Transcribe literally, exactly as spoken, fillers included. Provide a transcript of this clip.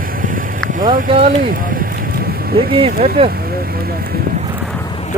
मुराद क्या हाल है? ठीक ही फिट।